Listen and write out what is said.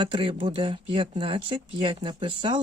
3 буде 15, 5 написали.